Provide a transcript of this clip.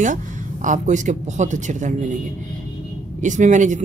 आपको इसके बहुत अच्छे रिजल्ट मिलेंगे। इसमें मैंने जितने